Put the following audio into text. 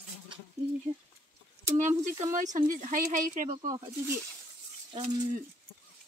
ꯃꯌꯥꯝ ꯍꯧꯖꯤꯛꯇ ꯃꯣꯏ ꯁꯝꯖꯦꯠ ꯍꯩꯈ꯭ꯔꯦꯕꯀꯣ, ꯑꯗꯨꯒꯤ।